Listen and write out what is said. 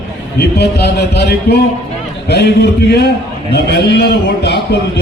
26ನೇ ತಾರೀಕು ಕೈ ಗುರುತಿಗೆ ನಮ್ಮೆಲ್ಲರೂ ಓಟ್ ಹಾಕೋದ್ರ.